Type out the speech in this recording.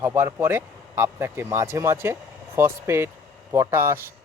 হবার পরে আপনাকে মাঝে মাঝে ফসফেট, পটাশ।